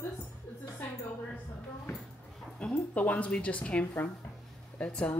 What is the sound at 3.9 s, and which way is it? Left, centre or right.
Speech, left.